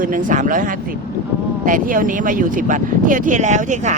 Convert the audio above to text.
นหนึ่ง350แต่เที่ยวนี้มาอยู่10 วัน เที่ยวที่แล้วที่ขาย